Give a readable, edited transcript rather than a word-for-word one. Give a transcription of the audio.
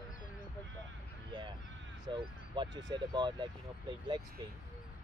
Thinking football. Yeah. So what you said about like playing leg spin.